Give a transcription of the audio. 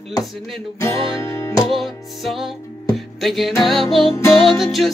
Listening to one more song, thinking I want more than just.